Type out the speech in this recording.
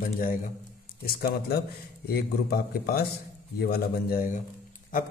बन जाएगा। इसका मतलब एक ग्रुप आपके पास ये वाला बन जाएगा। अब।